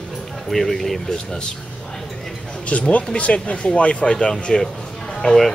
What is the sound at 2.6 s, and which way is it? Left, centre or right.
Speech, left.